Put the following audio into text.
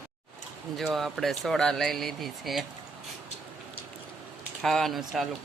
જો આપણે સોડા લઈ લીધી છે, ખાવાનું ચાલુ.